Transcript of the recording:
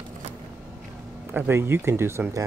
I bet you can do some damage.